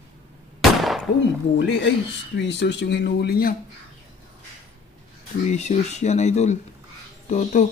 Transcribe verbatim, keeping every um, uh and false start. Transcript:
Boom, huli. Ay, tweezers yung hinuli niya. Tweezers yan, idol. Ito, to.